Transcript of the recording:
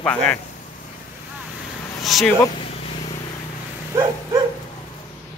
Các bạn ơi. Siêu búp.